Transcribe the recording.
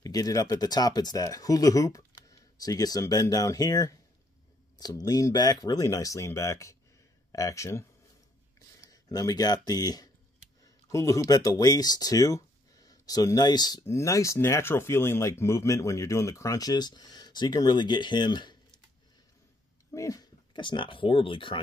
We get it up at the top. It's that hula hoop. So you get some bend down here, some lean back, really nice lean back action. And then we got the hula hoop at the waist too. So nice, nice natural feeling like movement when you're doing the crunches. So you can really get him, I mean, I guess not horribly crunchy.